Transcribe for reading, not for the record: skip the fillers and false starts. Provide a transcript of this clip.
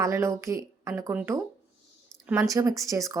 పాలలోకి అనుకుంటూ మంచిగా మిక్స్ చేసుకోవాలి.